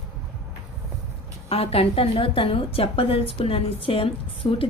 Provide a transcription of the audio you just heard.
ఆ కంఠంలో తను చెప్పదలచుకున్న నిశ్చయం సూటి.